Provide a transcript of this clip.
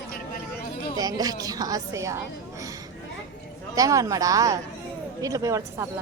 தேங்காய்க்கு ஆசையா? தேங்காய் வேணுமாடா? வீட்டில் போய் உடச்சி சாப்பிடலாம்.